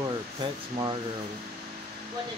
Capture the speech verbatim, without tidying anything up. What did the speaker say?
Or PetSmart or What.